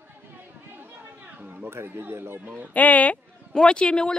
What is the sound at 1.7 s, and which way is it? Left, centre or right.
Speech, right.